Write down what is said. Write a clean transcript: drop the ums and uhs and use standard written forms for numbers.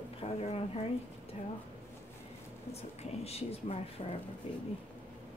Powder on her, you can tell. It's okay. She's my forever baby.